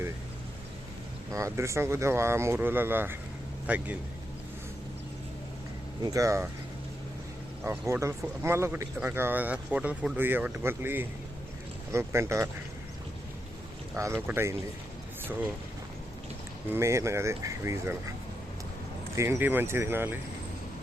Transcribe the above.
అదృష్టం కొద్దిగా 3 రోజుల తగ్గింది. ఇంకా ఆ హోటల్ ఫుడ్ మళ్ళీ ఒకటి, నాకు ఆ హోటల్ ఫుడ్ కాబట్టి మళ్ళీ అదొక పెంట, అదొకటి అయింది. సో మెయిన్ అదే రీజన్, తిండి మంచిగా తినాలి.